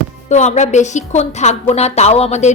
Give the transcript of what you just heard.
তো আমরা বেশিক্ষণ থাকবো না, তাও আমাদের।